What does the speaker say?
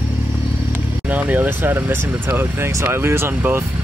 And on the other side, I'm missing the toe hook thing, so I lose on both.